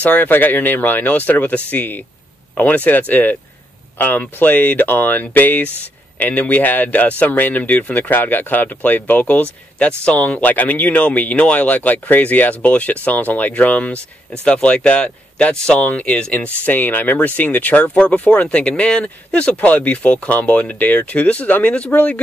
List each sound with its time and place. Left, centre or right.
0.0 s speech: left
16.6 s speech: left